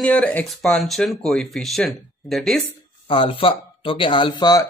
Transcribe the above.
Linear expansion coefficient, that is alpha. Okay, alpha.